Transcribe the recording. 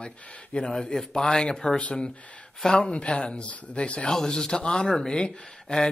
Like, you know, if buying a person fountain pens, they say, oh, this is to honor me. And